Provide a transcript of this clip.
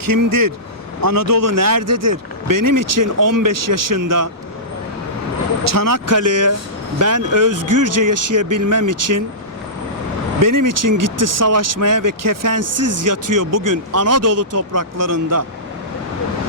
Kimdir? Anadolu nerededir? Benim için 15 yaşında Çanakkale'ye ben özgürce yaşayabilmem için benim için gitti savaşmaya ve kefensiz yatıyor bugün Anadolu topraklarında.